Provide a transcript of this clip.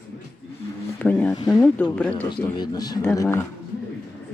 Понятно. Ну добре Дуже тоді. Разновидність Давай. велика.